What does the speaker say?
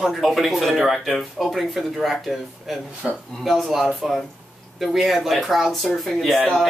Opening for the Directive. Opening for the Directive, and that was a lot of fun. That we had like crowd surfing and stuff.